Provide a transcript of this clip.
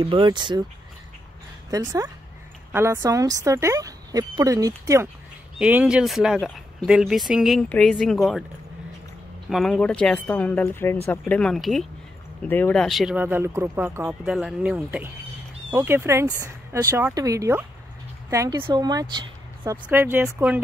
Birds తెలుసా, అలా sounds తోటే ఎప్పుడు నిత్యం ఏంజల్స్ లాగా they'll be singing, praising God. మనం కూడా చేస్తూ ఉండాలి ఫ్రెండ్స్, అప్పుడే మనకి దేవుడి ఆశీర్వాదాలు, కృప, కాపుదలు అన్నీ ఉంటాయి. Okay friends, short video. Thank you so much. Subscribe చేసుకోండి.